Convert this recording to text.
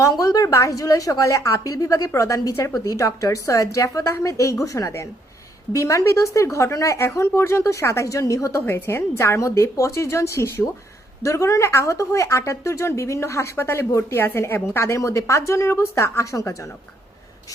মঙ্গলবার 22 জুলাই সকালে আপিল বিভাগের প্রধান বিচারপতি ডক্টর সৈয়দ রেফাত আহমেদ এই ঘোষণা দেন। বিমান বিধ্বস্তের ঘটনায় এখন পর্যন্ত 27 জন নিহত হয়েছেন, যার মধ্যে 25 জন শিশু। দুর্ঘটনায় আহত হয়ে 78 জন বিভিন্ন হাসপাতালে ভর্তি আছেন এবং তাদের মধ্যে 5 জনের অবস্থা আশঙ্কাজনক।